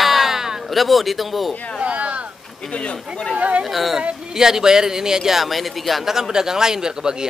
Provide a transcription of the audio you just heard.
Udah Bu, dihitung Bu. Iya, dibayarin ini aja, main ini 3. Ntar kan pedagang lain biar kebagian.